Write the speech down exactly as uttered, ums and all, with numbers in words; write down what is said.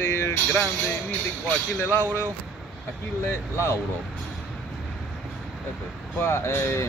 Il grande mitico Achille Lauro, Achille Lauro. Ecco, qua è.